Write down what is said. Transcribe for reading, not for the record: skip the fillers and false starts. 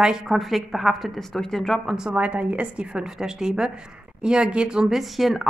Konfliktbehaftet ist durch den Job und so weiter. Hier ist die 5 der Stäbe. Ihr geht so ein bisschen